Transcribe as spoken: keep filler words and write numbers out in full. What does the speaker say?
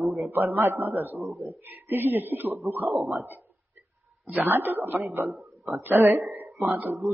नूर है, परमात्मा का स्वरूप है। किसी के चित्त को दुखाओ मत। जहां तक अपनी भक्त है वहां तक।